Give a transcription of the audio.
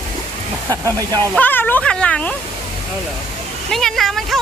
ไม่ชอบหรอก พ่อเอาลูกหันหลัง เอาเหรอ ไม่งั้นน้ำมันเข้า